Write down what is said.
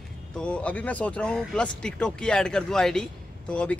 तो अभी मैं सोच रहा हूँ प्लस टिकटॉक की ऐड कर दूँ आईडी। तो अभी।